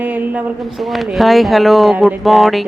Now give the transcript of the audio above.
എല്ലാവർക്കും സുഖമല്ലേ? Hi, hello, good morning.